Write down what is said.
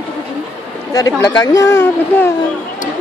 Kita di belakangnya, benar.